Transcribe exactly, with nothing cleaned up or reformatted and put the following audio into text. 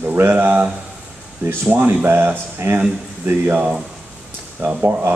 The red eye, the Suwannee bass, and the uh, uh, bar, uh,